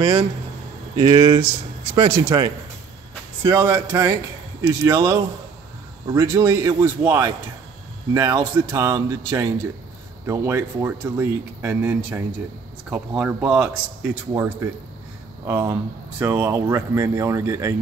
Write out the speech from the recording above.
In is expansion tank. See how that tank is yellow? Originally it was white. Now's the time to change it. Don't wait for it to leak and then change it. It's a couple hundred bucks, it's worth it. So I'll recommend the owner get a